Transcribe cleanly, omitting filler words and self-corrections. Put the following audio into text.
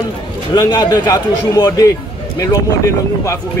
Lang a dan ka toujou mòde, men lè w mòde lang ou, ou pa koupe.